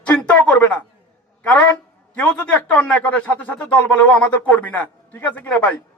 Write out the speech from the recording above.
চিন্তাও করবে না। কারণ কেউ যদি একটা অন্যায় করে, সাথে সাথে দল বলে ও আমাদের কর্মী না, ঠিক আছে কিনা ভাই?